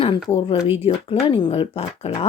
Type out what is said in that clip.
நான் போடுற வீடியோக்களை நீங்கள் பார்க்கலாம்.